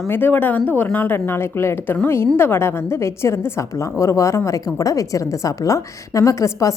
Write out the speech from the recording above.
மெது வடை வந்து ஒரு நாள் 2 நாளைக்குள்ளே எடுத்துடணும். இந்த வடை வந்து வச்சிருந்து சாப்பிட்லாம். ஒரு வாரம் வரைக்கும் கூட வச்சிருந்து சாப்பிட்லாம். நம்ம கிறிஸ்பாக.